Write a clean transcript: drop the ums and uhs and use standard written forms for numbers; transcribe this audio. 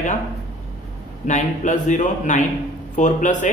9 plus 0 9, 4 plus 8।